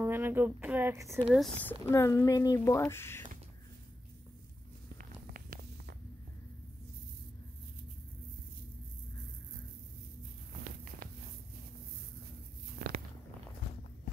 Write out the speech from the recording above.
I'm gonna go back to this, the mini blush.